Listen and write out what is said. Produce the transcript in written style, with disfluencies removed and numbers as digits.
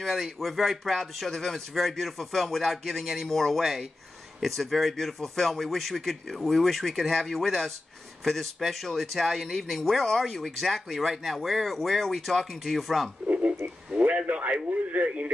We're very proud to show the film. It's a very beautiful film without giving any more away. It's a very beautiful film. We wish we could have you with us for this special Italian evening. Where are you exactly right now? Where are we talking to you from? Well, no, I was in